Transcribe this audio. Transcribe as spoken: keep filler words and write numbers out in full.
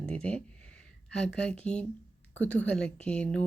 ಬಂದಿದೆ. ಹಾಗಾಗಿ ಕುತೂಹಲಕ್ಕೆ.